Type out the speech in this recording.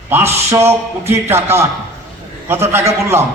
500 কোটি টাকা, কত টাকা বললাম?